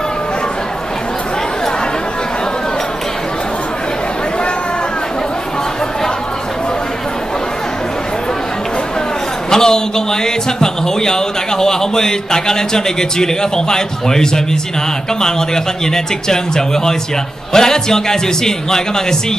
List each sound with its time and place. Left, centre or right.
9.5 s speech: left